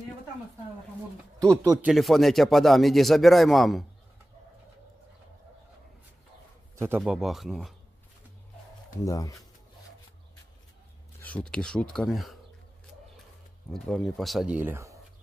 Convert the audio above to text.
Я его там оставила, по-моему. Тут телефон я тебе подам. Иди, забирай маму. Это бабахнуло. Да. Шутки шутками. Вот вам и посадили.